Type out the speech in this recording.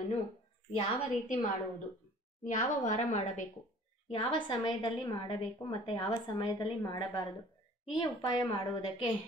ಯಾವ ರೀತಿ ಮಾಡುವುದು, ಯಾವ ವಾರ ಮಾಡಬೇಕು, ಯಾವ ಸಮಯದಲ್ಲಿ ಮಾಡಬೇಕು ಮತ್ತು ಯಾವ ಸಮಯದಲ್ಲಿ ಮಾಡಬಾರದು. ಈ ಉಪಾಯ ಮಾಡುವುದಕ್ಕೆ.